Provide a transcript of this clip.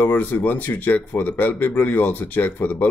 So once you check for the palpebral, you also check for the